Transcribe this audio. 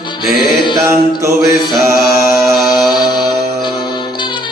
De tanto besar.